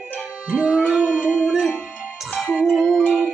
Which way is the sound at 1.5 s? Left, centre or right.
Centre.